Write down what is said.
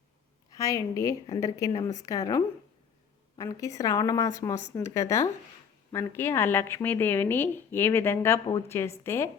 Hi అండి, అందరికీ నమస్కారం. మనకి శ్రావణ మాసం వస్తుంది కదా, మనకి ఆ లక్ష్మీదేవిని ఏ విధంగా పూజ చేస్తే.